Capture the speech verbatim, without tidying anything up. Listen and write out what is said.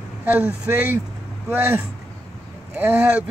Have a safe, blessed, and happy.